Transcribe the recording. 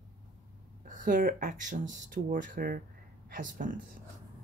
her actions toward her husband.